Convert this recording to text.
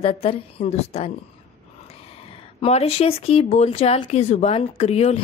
ज़्यादातर हिंदुस्तानी। मॉरिशस की बोलचाल की ज़ुबान क्रियोल।